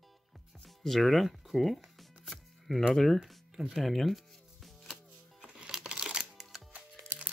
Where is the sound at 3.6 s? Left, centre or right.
Centre.